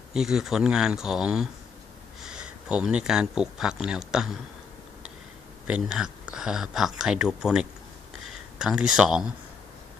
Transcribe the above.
นี่คือผลงานของ ผมในการปลูกผักแนวตั้ง เป็น ผักไฮโดรโปนิก ครั้งที่สอง